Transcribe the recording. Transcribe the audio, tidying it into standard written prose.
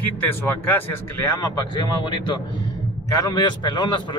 Mezquites o acacias que le llaman para que sea más bonito. Quedaron medios pelonas, pero